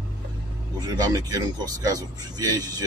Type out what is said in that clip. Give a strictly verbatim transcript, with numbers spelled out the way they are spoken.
Używamy kierunkowskazów przy wjeździe.